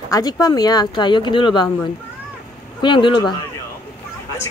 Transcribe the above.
아직 밤이야. 자, 여기 눌러봐 한번. 그냥 눌러봐.